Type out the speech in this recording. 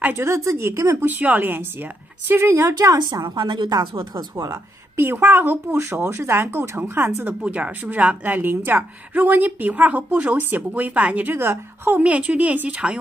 哎，觉得自己根本不需要练习。其实你要这样想的话，那就大错特错了。笔画和部首是咱构成汉字的部件，是不是啊？来，零件。如果你笔画和部首写不规范，你这个后面去练习常用。